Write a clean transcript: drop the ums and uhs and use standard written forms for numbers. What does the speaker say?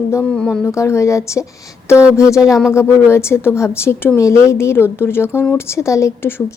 একদম অন্ধকার হয়ে যাচ্ছে। তো ভেজা জামা কাপড় রয়েছে, তো ভাবছি একটু মেলেই দিই, রোদ্দুর যখন উঠছে তাহলে একটু শুকিয়ে।